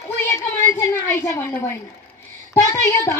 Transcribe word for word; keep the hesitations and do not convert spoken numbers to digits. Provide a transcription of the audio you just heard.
कुहिएको मान्छे नआइज भन्नु भएन। त त यो।